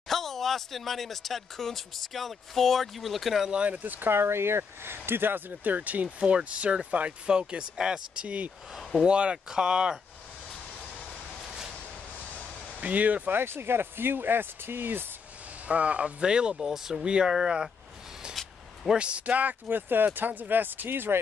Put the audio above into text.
Hello, Austin. My name is Ted Coons from Skalnek Ford. You were looking online at this car right here, 2013 Ford Certified Focus ST. What a car. Beautiful. I actually got a few STs available, so we're stocked with tons of STs right